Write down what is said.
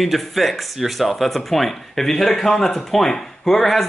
Need to fix yourself. That's a point. If you hit a cone, that's a point. Whoever has